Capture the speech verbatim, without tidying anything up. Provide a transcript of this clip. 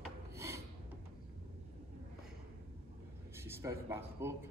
She spoke about the book.